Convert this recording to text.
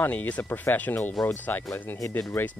Is a professional road cyclist and he did race